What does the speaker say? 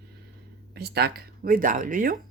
Ось так видавлюю.